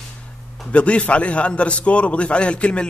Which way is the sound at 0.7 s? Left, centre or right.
Centre.